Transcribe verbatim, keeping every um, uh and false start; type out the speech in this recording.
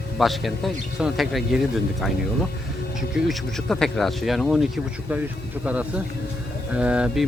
Başkente. Sonra tekrar geri döndük aynı yolu. Çünkü üç buçukta tekrar açıyor. Yani on iki buçukla üç buçuk arası e, bir.